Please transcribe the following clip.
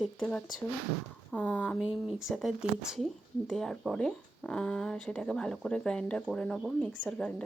দেখতে পাচ্ছ আমি মিক্সারতে দিচ্ছি, দেওয়ার পরে সেটাকে ভালো করে গ্রাইন্ডার করে নেবো মিক্সার গ্রাইন্ডার।